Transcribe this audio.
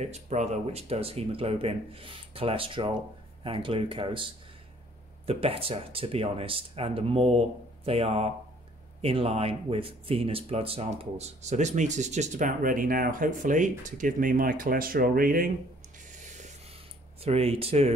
Its brother, which does hemoglobin, cholesterol and glucose, the better, to be honest, and the more they are in line with venous blood samples. So this meter is just about ready now, hopefully, to give me my cholesterol reading. 3, 2,